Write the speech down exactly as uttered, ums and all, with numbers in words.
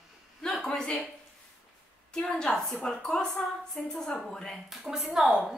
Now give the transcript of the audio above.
No, è come se ti mangiassi qualcosa senza sapore. È come se no,